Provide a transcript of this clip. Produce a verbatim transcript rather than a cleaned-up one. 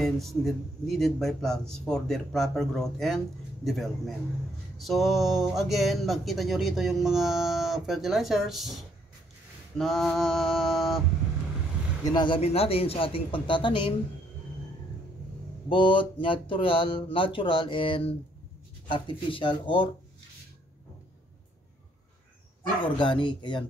Needed, needed by plants for their proper growth and development. So again, makita nyo rito yung mga fertilizers na ginagamit natin sa ating pagtatanim, both natural, natural and artificial or inorganic. Ayan.